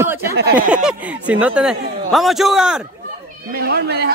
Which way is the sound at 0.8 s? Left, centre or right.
Centre.